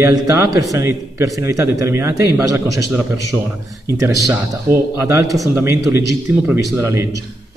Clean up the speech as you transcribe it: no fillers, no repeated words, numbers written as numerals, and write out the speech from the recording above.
Lealtà per finalità determinate in base al consenso della persona interessata o ad altro fondamento legittimo previsto dalla legge.